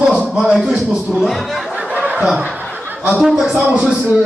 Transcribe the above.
Маятуєш по струнах. Так. А тут так само щось.